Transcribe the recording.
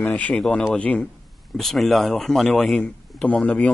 मिनश्शैतानिर्रजीम। बिस्मिल्लाहिर्रहमानिर्रहीम। तमाम नबियों।